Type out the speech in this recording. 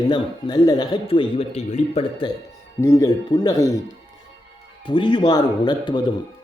எண்ணம், நல்ல நகைச்சுவை இவற்றை வெளிப்படுத்த நீங்கள் புன்னகையை புரியுமாறு உணர்த்துவதும்.